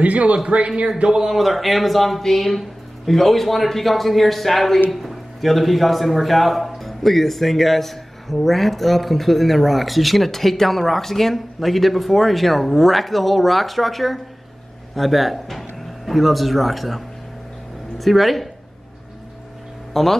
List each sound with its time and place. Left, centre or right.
0.0 s a man's voice: right
1.0 s a man's voice: right
1.3 s a man's voice: centre
19.9 s speech: centre